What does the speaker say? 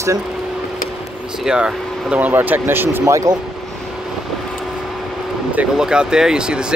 You see another one of our technicians, Michael. You can take a look out there. You see the